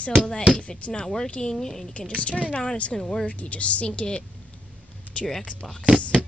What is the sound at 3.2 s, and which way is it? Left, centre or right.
A woman's voice, left.